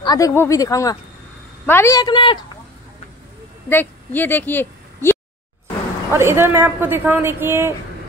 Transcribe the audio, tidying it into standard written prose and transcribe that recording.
देख वो भी दिखाऊंगा भाभी, एक मिनट, देख ये देखिए ये। और इधर मैं आपको दिखाऊं, देखिए।